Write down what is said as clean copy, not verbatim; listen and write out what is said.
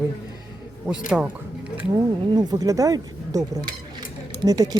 Ось так. Ну, виглядають добре. Не такі.